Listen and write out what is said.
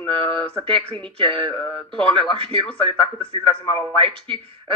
Sa te klinike donela virus, ali tako da se izrazim malo laički.